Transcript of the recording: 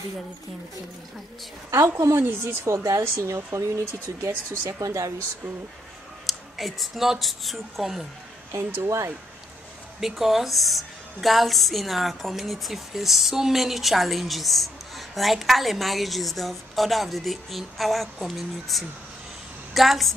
How common is it for girls in your community to get to secondary school? It's not too common. And why? Because girls in our community face so many challenges. Like early marriage is the order of the day in our community. Girls